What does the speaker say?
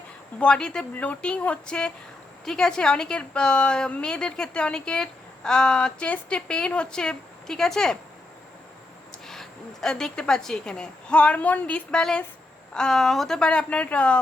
বডিতে ব্লোটিং হচ্ছে, ঠিক আছে? অনেকের মেয়েদের ক্ষেত্রে অনেকের চেস্টে পেন হচ্ছে, ঠিক আছে? দেখতে পাচ্ছি এখানে হরমোন ডিসব্যালেন্স হতে পারে আপনার।